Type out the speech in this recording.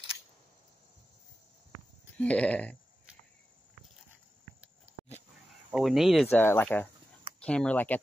Yeah. What we need is like a camera like at